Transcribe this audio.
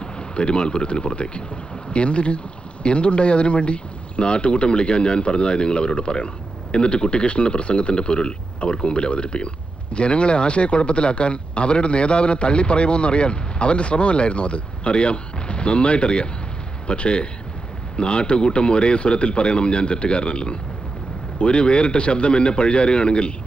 പെരുമാൾപുരത്തിന് പുറത്തേക്ക്. എന്തിന്? എന്തുണ്ടായി അതിനു വേണ്ടി? നാട്ടുകൂട്ടം വിളിക്കാൻ ഞാൻ പറഞ്ഞതായി നിങ്ങൾ അവരോട് പറയണം. എന്നിട്ട് കുട്ടിക്കൃഷ്ണന്റെ പ്രസംഗത്തിന്റെ പൊരുൾ അവർക്ക് മുമ്പിൽ അവതരിപ്പിക്കണം. ജനങ്ങളെ ആശയക്കുഴപ്പത്തിലാക്കാൻ അവരുടെ നേതാവിനെ തള്ളിപ്പറയുമോന്നറിയാൻ അവന്റെ ശ്രമമല്ലായിരുന്നു അത്? അറിയാം, നന്നായിട്ടറിയാം. പക്ഷേ നാട്ടുകൂട്ടം ഒരേ സ്വരത്തിൽ പറയണം ഞാൻ തെറ്റുകാരനല്ലെന്ന്. ഒരു വേറിട്ട ശബ്ദം എന്നെ പഴിചാരുകയാണെങ്കിൽ.